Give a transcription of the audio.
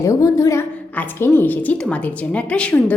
Hello বন্ধুরা, আজকে নিয়ে এসেছি তোমাদের জন্য একটা সুন্দর।